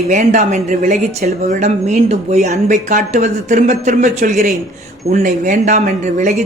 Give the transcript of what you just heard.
வேண்டாம் என்று விலகிச் செல்பவரிடம் மீண்டும் போய் அன்பை காட்டுவது திரும்ப திரும்ப சொல்கிறேன். உன்னை வேண்டாம் என்று விலகி.